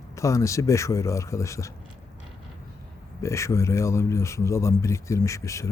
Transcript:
Tanesi 5 euro arkadaşlar. 5 euroya alabiliyorsunuz. Adam biriktirmiş bir sürü.